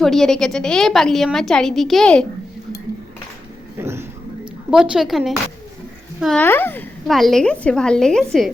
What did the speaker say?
ছড়িয়ে রেখেছে রে পাগলি আমার চারিদিকে। বসছো এখানে। হ্যাঁ, ভাল লেগেছে, ভাল লেগেছে।